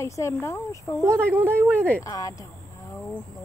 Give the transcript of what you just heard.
$7 for it. What are they going to do with it? I don't know.